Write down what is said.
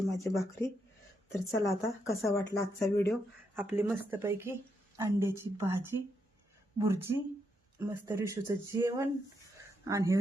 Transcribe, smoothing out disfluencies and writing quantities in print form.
माझी भाकरी. तर चला आता, कसा वाटला आजचा व्हिडिओ? आपली मस्तपैकी अंड्याची भाजी, भुर्जी, मस्त रिशूचं जेवण आणि.